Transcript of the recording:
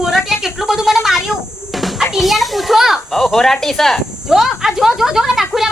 ગોરટિયા કેટલું બધું મને માર્યું. આ ટીનિયાને પૂછો. બહુ હોરાટી છે. જો આ જો જો જો, નાખું.